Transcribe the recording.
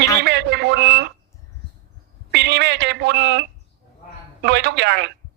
ปีนี้แม่ใจบุญ ปีนี้แม่ใจบุญ รวยทุกอย่าง